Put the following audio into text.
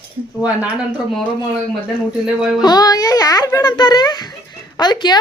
ಅವ್ವ, ನಾನಂತ್ರ ಮೊಹರಂ ಒಳಗೆ ಮಧ್ಯಾಹ್ನ ಊಟ ಇಲ್ಲೇ. ಹ್ಞೂ, ಯಾರು ಬೇಡ ಅಂತಾರೆ ಅದು.